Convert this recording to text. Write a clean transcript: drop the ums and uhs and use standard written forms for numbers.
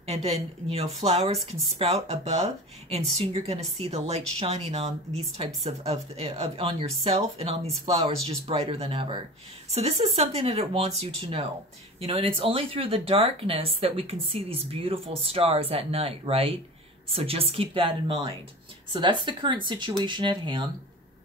And then, you know, flowers can sprout above, and soon you're going to see the light shining on these types of on yourself and on these flowers, just brighter than ever. So this is something that it wants you to know, you know, and it's only through the darkness that we can see these beautiful stars at night, right? So just keep that in mind. So that's the current situation at hand.